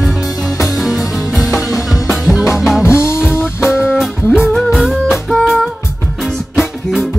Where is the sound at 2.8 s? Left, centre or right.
Left.